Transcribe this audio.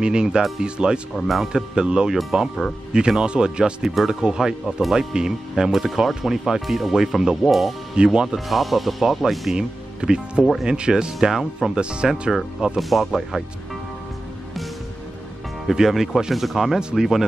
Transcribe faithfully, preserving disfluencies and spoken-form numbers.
Meaning that these lights are mounted below your bumper. You can also adjust the vertical height of the light beam, and with the car twenty-five feet away from the wall, you want the top of the fog light beam to be four inches down from the center of the fog light height. If you have any questions or comments, leave one in